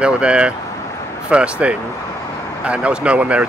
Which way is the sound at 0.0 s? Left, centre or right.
Centre.